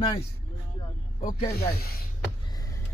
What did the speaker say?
Nice. Ok, guys.